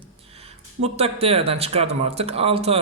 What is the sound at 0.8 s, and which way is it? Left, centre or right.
Speech, centre.